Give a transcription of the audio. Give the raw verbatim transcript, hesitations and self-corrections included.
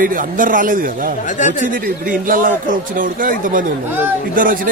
అందరు రాలేదు కదా, వచ్చింది ఇప్పుడు ఇండ్లల్లో ఒక్కరు వచ్చిన ఉడక ఇంతమంది ఉన్నారు, ఇద్దరు వచ్చిన.